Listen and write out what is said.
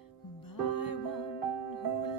By one who